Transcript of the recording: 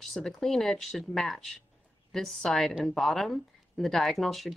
So the clean edge should match this side and bottom, and the diagonal should